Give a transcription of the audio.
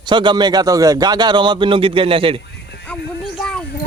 શું ગમે ગાતો ગા ગા રોમાપીરનું ગીત ગાઈ નાખે. આ ગુડી ગાય.